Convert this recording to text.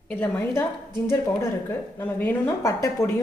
இதில் மைதா, ginger powder இருக்குது. நம்ம வேணும்னா பட்டை பொடியும்.